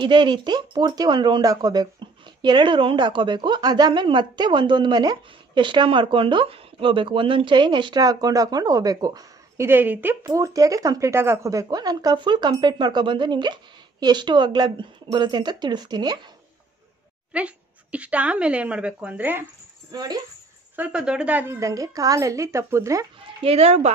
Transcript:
ಇದೇ ರೀತಿ ಪೂರ್ತಿ ಒಂದು ರೌಂಡ್ ಹಾಕೋಬೇಕು, 2 ರೌಂಡ್ ಹಾಕೋಬೇಕು. ಅದಾದಮೇಲೆ ಮತ್ತೆ ಒಂದೊಂದು ಮನೆ ಎಕ್ಸ್ಟ್ರಾ ಮಾಡಿಕೊಂಡು ಹೋಗ್ಬೇಕು, ಒಂದೊಂದು ಚೈನ್ ಎಕ್ಸ್ಟ್ರಾ ಹಾಕ್ಕೊಂಡು ಹಾಕ್ಕೊಂಡು ಹೋಗ್ಬೇಕು. ಇದೇ ರೀತಿ ಪೂರ್ತಿಯಾಗಿ ಕಂಪ್ಲೀಟಾಗಿ ಹಾಕೋಬೇಕು. ನಾನು ಫುಲ್ ಕಂಪ್ಲೀಟ್ ಮಾಡ್ಕೊಬಂದು ನಿಮಗೆ ಎಷ್ಟು ಅಗಲ ಬರುತ್ತೆ ಅಂತ ತಿಳಿಸ್ತೀನಿ. ಫ್ರೆಂಡ್ಸ್, ಇಷ್ಟ ಆಮೇಲೆ ಏನು ಮಾಡಬೇಕು ಅಂದರೆ ನೋಡಿ, ಸ್ವಲ್ಪ ದೊಡ್ಡದಾಗಿದ್ದಂಗೆ ಕಾಲಲ್ಲಿ ತಪ್ಪಿದ್ರೆ ಏನಾದ್ರು.